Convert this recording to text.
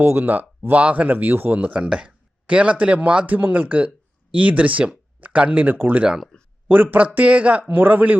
പോകുന്ന വാഹന വ്യൂഹമൊന്ന് കണ്ടേ. കേരളത്തിലെ മാധ്യമങ്ങൾക്ക് ഈ ദൃശ്യം കണ്ണിന് കുളിരാണ്. ഒരു പ്രത്യേക മുറവിളി.